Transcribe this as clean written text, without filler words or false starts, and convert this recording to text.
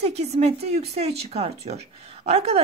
8 metre yükseğe çıkartıyor. Arkadaşlar.